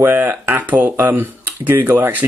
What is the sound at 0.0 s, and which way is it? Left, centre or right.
Speech, right.